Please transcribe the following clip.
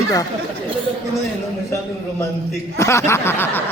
Talaga Pinoy, no? Masyadong romantic.